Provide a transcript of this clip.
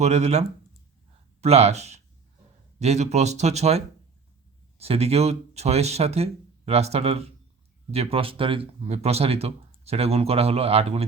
করে দিলাম, প্লাস যেহেতু প্রস্থ 6, সেদিকেও 6-এর সাথে রাস্তাটার যে প্রসারিত সেটা গুণ করা হলো, 8 গুণিত।